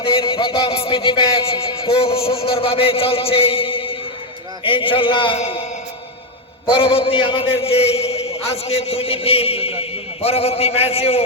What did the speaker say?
প্রথম প্রীতি ম্যাচ খুব সুন্দরভাবে চলছে। ইনশাল্লাহ পরবর্তী আমাদের যে আজকে দুটি টিম পরবর্তী ম্যাচেও।